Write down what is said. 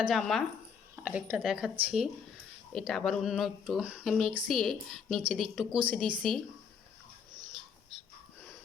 জামা আরেকটা দেখাচ্ছি, এটা আবার অন্য একটু মিক্সিয়ে নিচে দিয়ে একটু কুচি দিছি।